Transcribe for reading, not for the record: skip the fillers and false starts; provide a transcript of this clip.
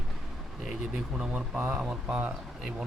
এই যে দেখুন আমার পা এই।